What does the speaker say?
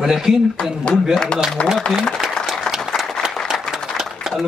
ولكن كنقول بان المواطن.